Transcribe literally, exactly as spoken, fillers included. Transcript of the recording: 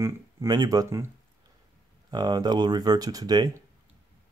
Menu button, uh, that will revert to today.